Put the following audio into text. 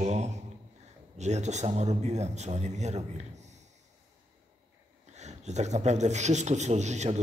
Że ja to samo robiłem, co oni mnie robili. Że tak naprawdę wszystko, co od życia.